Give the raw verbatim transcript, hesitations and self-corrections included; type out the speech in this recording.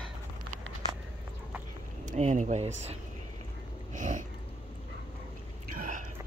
Anyways.